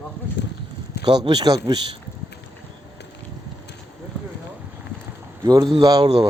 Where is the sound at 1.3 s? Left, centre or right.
Right.